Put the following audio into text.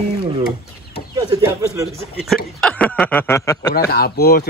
Ngono lho. Iki aja dihapus lho iki. Ora tak hapus.